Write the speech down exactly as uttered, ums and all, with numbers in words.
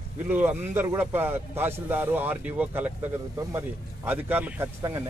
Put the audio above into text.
వీళ్ళు అందరూ కూడా తహసీల్దారు, ఆర్డీఓ, కలెక్టర్ దగ్గర మరి అధికారులు ఖచ్చితంగా.